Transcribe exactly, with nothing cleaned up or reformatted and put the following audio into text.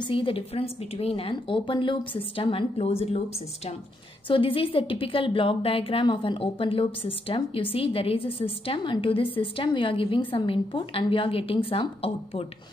See the difference between an open loop system and closed loop system. So this is the typical block diagram of an open loop system. You see there is a system, and to this system we are giving some input and we are getting some output.